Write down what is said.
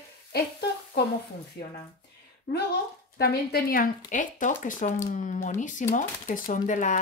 Estos cómo funcionan. Luego también tenían estos que son monísimos, que son de la